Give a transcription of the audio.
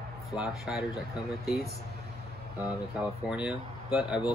Flash hiders that come with these in California. But I will